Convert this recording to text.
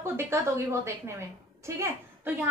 आपको दिक्कत होगी बहुत देखने में, ठीक है। तो यहाँ।